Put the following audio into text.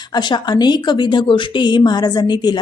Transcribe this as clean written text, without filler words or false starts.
अशा अनेकविध गोष्टी महाराजांनी तिला.